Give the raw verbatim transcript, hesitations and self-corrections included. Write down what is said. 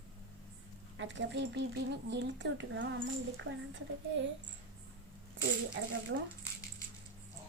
அதுக்கப்புறம் இப்படி இப்படின்னு இழுத்து விட்டுக்கலாம். அம்மா இழுக்க வேணாம்னு சொல்லுது. சரி, அதுக்கப்புறம்.